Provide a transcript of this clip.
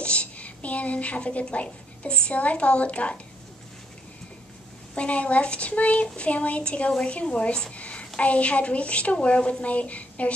Man and have a good life, but still I followed God. When I left my family to go work in wars, I had reached a war with my nurse.